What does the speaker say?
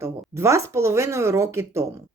2,5 роки тому.